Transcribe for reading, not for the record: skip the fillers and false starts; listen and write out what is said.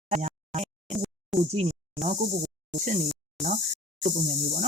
အများကိုကြည့်နေနော်ကိုကိုကိုချစ်နေနော်သူပုံစံမျိုးပေါ့နော်။